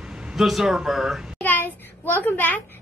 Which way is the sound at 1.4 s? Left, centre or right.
Left.